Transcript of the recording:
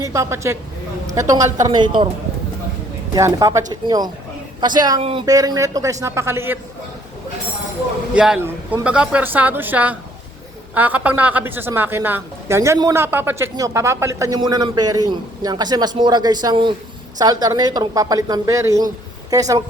Ipapacheck itong alternator. Yan, ipapacheck nyo. Kasi ang bearing nito guys, napakaliit. Yan, kumbaga persado siya kapag nakakabit siya sa makina. Yan muna papacheck nyo. Papapalitan nyo muna ng bearing. Yan, kasi mas mura guys ang sa alternator magpapalit ng bearing kaysa.